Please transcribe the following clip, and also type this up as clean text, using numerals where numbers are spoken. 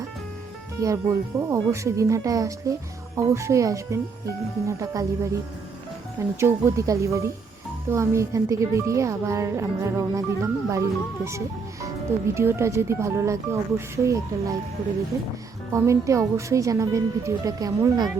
কি আর বলবো, অবশ্যই দিনহাটায় আসলে অবশ্যই আসবেন এই দিনহাটা কালীবাড়ি, মানে চৌপতি কালীবাড়ি। তো আমি এখান থেকে বেরিয়ে আবার আমরা রওনা দিলাম বাড়ির উদ্দেশ্যে। তো ভিডিওটা যদি ভালো লাগে অবশ্যই একটা লাইক করে দেবেন, কমেন্টে অবশ্যই জানাবেন ভিডিওটা কেমন লাগলো।